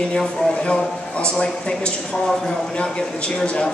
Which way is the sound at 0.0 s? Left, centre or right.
Centre.